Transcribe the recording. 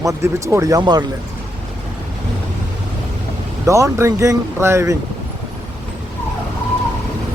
മദ്യപിച്ച് ഓടിക്കാൻ പാടില്ല. Don't drinking driving.